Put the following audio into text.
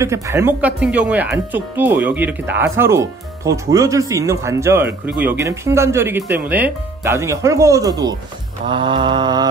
이렇게 발목 같은 경우에 안쪽도 여기 이렇게 나사로 더 조여줄 수 있는 관절, 그리고 여기는 핀관절이기 때문에 나중에 헐거워져도.